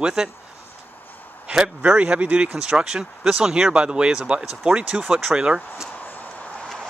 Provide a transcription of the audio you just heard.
With it. Very heavy duty construction. This one here, by the way, is it's a 42-foot trailer.